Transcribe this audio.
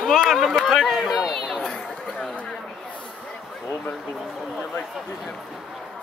Come on, number 30. Oh, man.